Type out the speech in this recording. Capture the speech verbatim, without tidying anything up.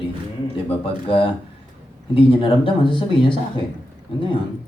Mm. Di ba? Pag ah, hindi niya naramdaman, sasabihin niya sa akin. Ano yun?